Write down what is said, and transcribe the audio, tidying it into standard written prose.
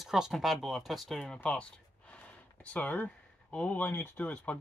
Cross-compatible, I've tested it in the past. So, all I need to do is plug